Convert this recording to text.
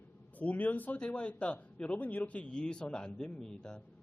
보면서 대화했다. 여러분, 이렇게 이해해서는 안 됩니다.